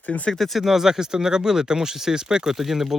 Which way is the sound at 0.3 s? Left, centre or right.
Centre.